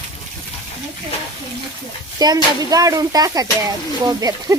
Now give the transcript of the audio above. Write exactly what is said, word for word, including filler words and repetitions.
त्यांना बी गाडून टाका त्या कोब्यात.